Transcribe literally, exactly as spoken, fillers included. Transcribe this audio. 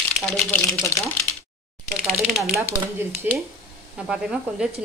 கடுகு பொரிஞ்சுக்கட்டும். இப்போ கடுகு நல்லா பொரிஞ்சிருச்சு. நான் பார்த்தீங்கன்னா கொஞ்சம் சின்ன